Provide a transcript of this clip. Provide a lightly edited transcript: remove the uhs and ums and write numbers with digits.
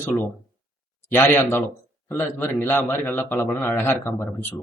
சொல்லுவோம்? யார் யார் இருந்தாலும் நல்லா இது மாதிரி நிலா மாதிரி நல்லா பளபளன்னு அழகா இருக்கான் பாரு அப்படின்னு சொல்லுவோம்.